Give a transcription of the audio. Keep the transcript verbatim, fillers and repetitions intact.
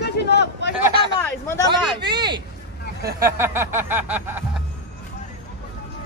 De novo, pode mandar mais, manda mais. Pode vir!